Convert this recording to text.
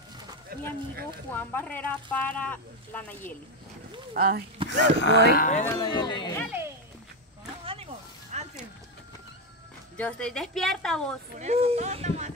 Mi amigo Juan Barrera para la Nayeli. Ay, voy. Yo estoy despierta, vos.